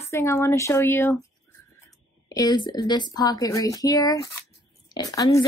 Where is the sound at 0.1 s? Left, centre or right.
Centre.